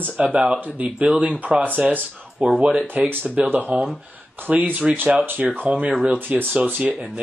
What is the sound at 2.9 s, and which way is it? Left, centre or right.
Speech, right.